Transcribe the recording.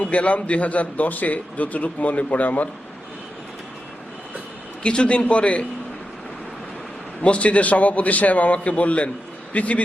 গেলাম 2010-এ, যতটুকু মনে পড়ে আমার। কিছুদিন পরে মসজিদের সভাপতি সাহেব আমাকে বললেন, পৃথিবী।